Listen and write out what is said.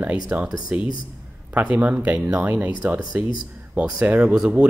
A star to C's, Pratiman gained 9 A star to C's, while Sarah was awarded